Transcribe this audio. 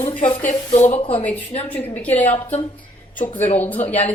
Bunu köfte yapıp dolaba koymayı düşünüyorum. Çünkü bir kere yaptım. Çok güzel oldu. Yani.